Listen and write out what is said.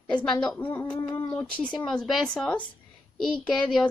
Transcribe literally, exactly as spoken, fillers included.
Les mando muchísimos besos y que Dios